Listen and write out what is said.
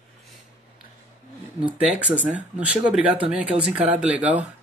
No Texas, né? Não chego a brigar também, aquelas encaradas legal.